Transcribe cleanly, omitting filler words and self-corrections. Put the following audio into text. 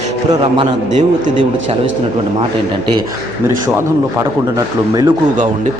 మన దేవుడు సెలవిస్తున్నటువంటి మాట ఏంటంటే, మీరు శోధనలో పడకుండానట్లు మెలకువగా ఉండి.